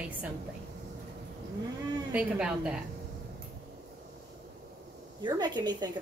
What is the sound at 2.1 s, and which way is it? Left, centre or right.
Speech, centre.